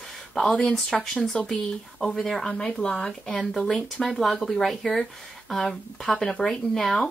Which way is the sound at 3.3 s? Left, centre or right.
Centre.